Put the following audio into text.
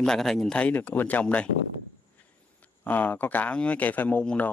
Chúng ta có thể nhìn thấy được ở bên trong đây. Có cả mấy cây phai môn đồ.